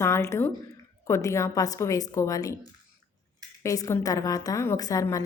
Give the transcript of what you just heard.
Salt, కొద్దిగా పసుపు వేసుకోవాలి. వేసుకున్న తర్వాత ఒకసారి మళ్ళీ.